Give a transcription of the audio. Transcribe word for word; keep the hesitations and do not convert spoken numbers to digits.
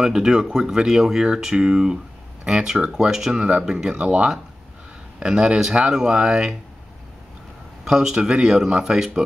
Wanted to do a quick video here to answer a question that I've been getting a lot, and that is, how do I post a video to my Facebook?